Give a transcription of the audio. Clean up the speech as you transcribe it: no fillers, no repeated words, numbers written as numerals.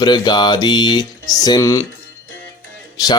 मृगादि सिं।